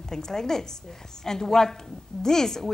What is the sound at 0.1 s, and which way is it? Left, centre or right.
A woman's voice, centre.